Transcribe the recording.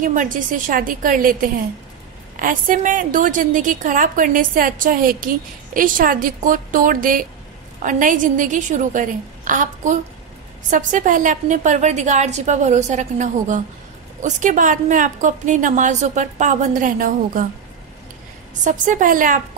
की मर्जी से शादी कर लेते हैं। ऐसे में दो ज़िंदगी ख़राब करने से अच्छा है कि इस शादी को तोड़ दे और नई ज़िंदगी शुरू करें। आपको सबसे पहले अपने परवरदिगार जी पर भरोसा रखना होगा। उसके बाद में आपको अपनी नमाज़ों पर पाबंद रहना होगा। सबसे पहले आपको।